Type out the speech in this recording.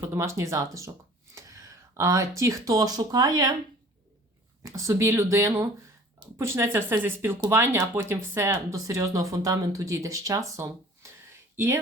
Про домашній затишок. А ті, хто шукає собі людину, почнеться все зі спілкування, а потім все до серйозного фундаменту дійде з часом. І